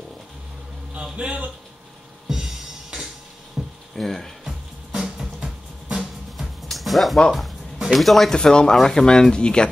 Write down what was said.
Yeah. Well, if you don't like the film, I recommend you get